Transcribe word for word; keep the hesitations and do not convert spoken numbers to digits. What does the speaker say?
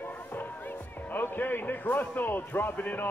Okay, Nick Russell dropping in on.